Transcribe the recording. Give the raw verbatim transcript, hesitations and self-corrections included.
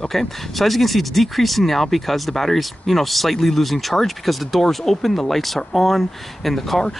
Okay, so as you can see, it's decreasing now because the battery is, you know, slightly losing charge because the door's open, the lights are on in the car.